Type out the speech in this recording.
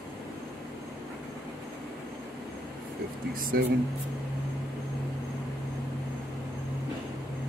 57.